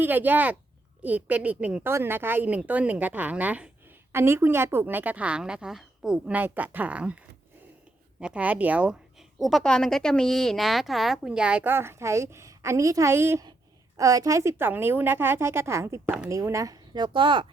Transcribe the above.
ที่จะแยกอีกเป็นอีกหนึ่งต้นนะคะ อีกหนึ่งต้นหนึ่งกระถางนะ อันนี้คุณยายปลูกในกระถางนะคะ ปลูกในกระถาง นะคะ เดี๋ยวอุปกรณ์มันก็จะมีนะคะ คุณยายก็ใช้ อันนี้ใช้ 12 นิ้วนะคะ ใช้กระถาง 12 นิ้วนะ แล้วก็